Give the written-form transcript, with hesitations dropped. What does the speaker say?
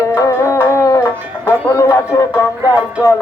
বোতলে আছে গঙ্গার জল।